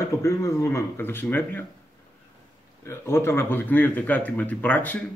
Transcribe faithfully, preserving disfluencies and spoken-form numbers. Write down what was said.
Το οποίο είναι δεδομένο. Κατά συνέπεια, όταν αποδεικνύεται κάτι με την πράξη,